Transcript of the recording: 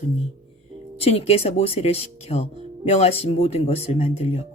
주님께서 모세를 시켜 명하신 모든 것을 만들려고.